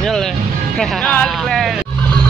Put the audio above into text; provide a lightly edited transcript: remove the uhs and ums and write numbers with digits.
Nyal. Nyal, Glenn.